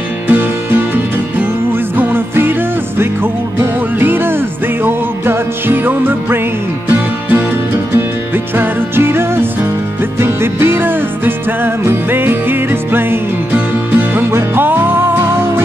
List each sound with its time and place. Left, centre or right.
0.3 s music: right
4.0 s music: right